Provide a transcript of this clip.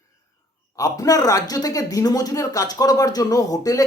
আপনার রাজ্য থেকে দিনমজুরের কাজ করবার জন্য হোটেলে।